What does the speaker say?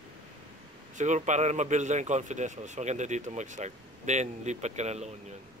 Siguro para ma-build ang confidence mo, mas maganda dito mag-start. Then, lipat ka ng La Union.